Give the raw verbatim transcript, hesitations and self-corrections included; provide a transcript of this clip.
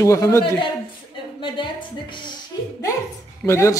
وفا ما دير ما دارت داك الشيء، دارت ما دارتش.